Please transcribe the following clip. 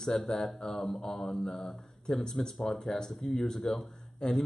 Said that on Kevin Smith's podcast a few years ago, and he